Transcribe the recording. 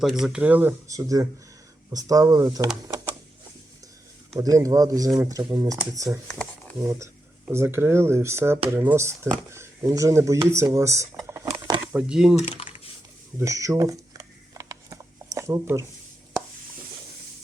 Так закрили, сюди поставили там один-два дозиметра поміститься. От. Закрили і все, переносите. Він вже не боїться вас падінь, дощу. Супер.